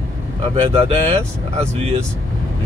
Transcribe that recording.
A verdade é essa, as vias.